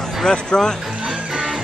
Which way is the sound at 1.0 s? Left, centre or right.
Centre.